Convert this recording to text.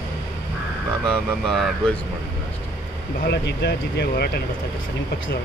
ನಾನು ನನ್ನ ಅಡ್ವೈಸ್ ಮಾಡಿದ್ದೆ ಅಷ್ಟೇ. ಬಹಳ ಜಿದ್ದಾಜಿದ್ದಿಯಾಗಿ ಹೋರಾಟ ನಡೆಸ್ತಾ ಇದ್ದಾರೆ ಸರ್ ನಿಮ್ಮ ಪಕ್ಷದವರು.